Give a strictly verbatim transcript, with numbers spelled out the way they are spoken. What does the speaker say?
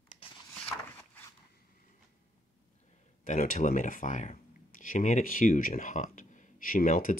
Then Otilla made a fire. She made it huge and hot. She melted.